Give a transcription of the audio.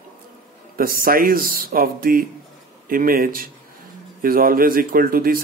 The size of the image is always equal to the